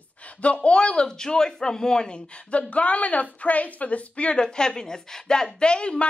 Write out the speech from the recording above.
The oil of joy for mourning, the garment of praise for the spirit of heaviness, that they might